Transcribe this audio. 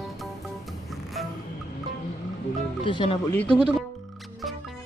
Bu Lili. Itu sana Bu Lili. Tunggu, tunggu.